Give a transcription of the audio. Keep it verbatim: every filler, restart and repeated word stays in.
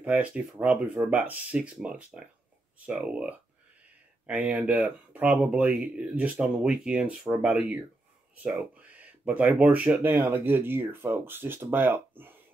Capacity for probably for about six months now. So, uh, and uh, probably just on the weekends for about a year. So, but they were shut down a good year, folks, just about.